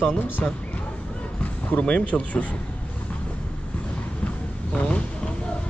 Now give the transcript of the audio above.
Sandın mı sen? Kurumaya mı çalışıyorsun? Hı?